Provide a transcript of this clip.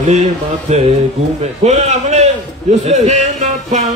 Lè man tè goumen. Yes, sir.